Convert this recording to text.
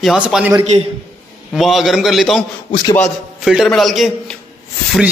यहाँ से पानी भर के वहाँ गर्म कर लेता हूँ, उसके बाद फिल्टर में डाल के फ्रिज।